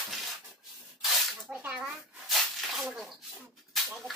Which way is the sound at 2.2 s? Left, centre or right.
Centre.